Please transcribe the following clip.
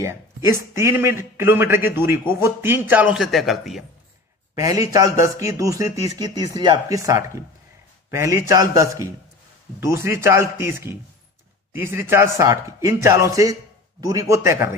है। इस 3 किलोमीटर की दूरी को वो 3 चालों से तय करती है। पहली चाल 10 की, दूसरी 30 की, तीसरी आपकी 60 की। पहली चाल 10 की, दूसरी चाल 30 की, तीसरी चाल 60 की। इन चालों से दूरी को तय कर रही है।